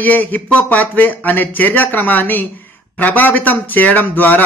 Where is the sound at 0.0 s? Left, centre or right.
Left.